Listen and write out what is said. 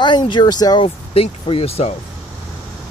Find yourself, think for yourself.